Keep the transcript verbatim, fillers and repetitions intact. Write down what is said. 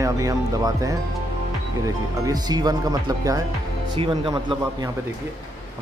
अभी हम दबाते हैं, ये देखिए अब ये सी वन का मतलब क्या है। सी वन का मतलब आप यहाँ पे देखिए।